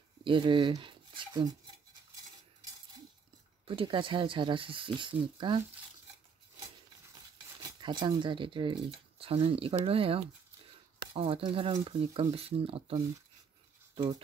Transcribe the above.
얘를 지금 뿌리가 잘 자랐을 수 있으니까 가장자리를 저는 이걸로 해요. 어떤 사람은 보니까 무슨 어떤 또.